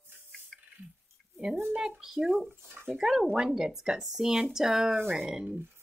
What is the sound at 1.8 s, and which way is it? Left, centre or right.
Speech, centre.